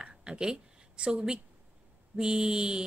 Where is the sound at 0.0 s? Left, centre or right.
Centre.